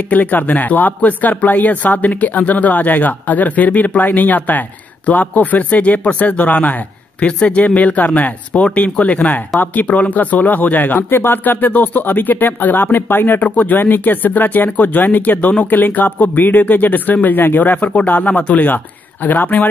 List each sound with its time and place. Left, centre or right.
0.1 s speech: left